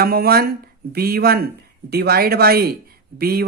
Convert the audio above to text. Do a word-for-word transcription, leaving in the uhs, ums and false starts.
M one B one divide by B.